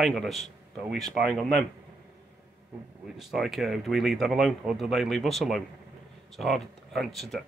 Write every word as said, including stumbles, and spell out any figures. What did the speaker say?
On us, but are we spying on them? It's like, uh, do we leave them alone or do they leave us alone? It's a hard answer to